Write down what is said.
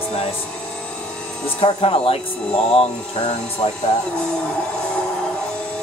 Nice. This car kind of likes long turns like that.